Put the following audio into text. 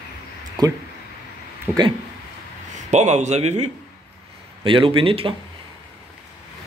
Cool. Ok. Bon, bah vous avez vu. Il y a l'eau bénite là.